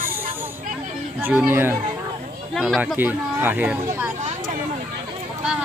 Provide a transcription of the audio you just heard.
Junior lelaki akhir.